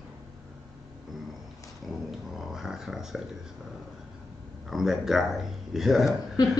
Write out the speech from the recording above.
How can I say this? I'm that guy. Yeah.